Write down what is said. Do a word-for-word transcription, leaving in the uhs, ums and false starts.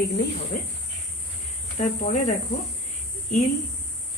লিখলেই হবে। তারপরে দেখো, ইল।